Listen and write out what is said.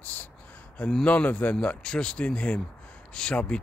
And none of them that trust in him shall be